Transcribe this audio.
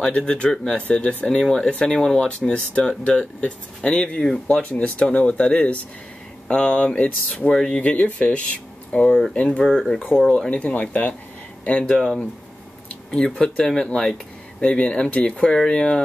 I did the drip method. If anyone watching this if any of you watching this don't know what that is, it's where you get your fish or invert or coral or anything like that, and you put them in like maybe an empty aquarium.